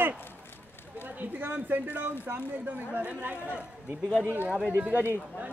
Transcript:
Deepika ma'am centre down, सामने एकदम एक बार। दीपिका जी यहाँ पे, दीपिका जी।